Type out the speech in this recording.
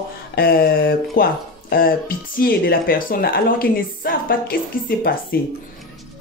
Quoi, pitié de la personne alors qu'ils ne savent pas qu'est-ce qui s'est passé.